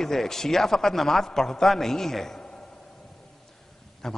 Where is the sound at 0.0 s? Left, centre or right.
Centre.